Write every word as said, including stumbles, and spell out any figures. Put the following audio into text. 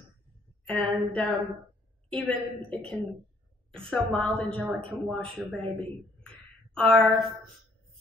And um, even it can, so mild and gentle, it can wash your baby. Our